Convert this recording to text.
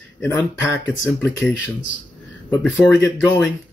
and unpack its implications. But before we get going,